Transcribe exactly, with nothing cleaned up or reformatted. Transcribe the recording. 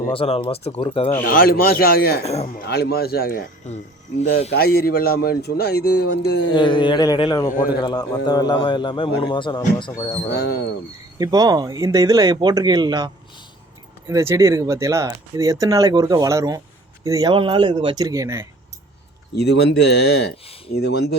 மாதம் நாலு மாதத்துக்கு ஒருக்கா தான். நாலு மாதம் ஆகும், நாலு மாதம் ஆகும். ம். இந்த காய்கறி வெள்ளாமைன்னு சொன்னால் இது வந்து இது இடையில இடையில நம்ம போட்டுக்கிடலாம். மற்ற வெள்ளாமை எல்லாமே மூணு மாதம் நாலு மாதம் குறையாம. ஆ, இப்போ இந்த இதில் போட்டிருக்கீங்களா, இந்த செடி இருக்குது பார்த்தீங்களா, இது எத்தனை நாளைக்கு ஒருக்கா வளரும்? இது எவ்வளோ நாள் இது வச்சிருக்கேனே? இது வந்து இது வந்து.